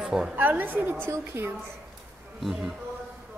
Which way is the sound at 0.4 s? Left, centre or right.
Right.